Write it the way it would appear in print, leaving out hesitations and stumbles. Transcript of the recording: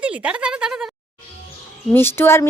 দিলি, দাঁড়া দাঁড়া দাঁড়া দাঁড়া। মিষ্টু আর।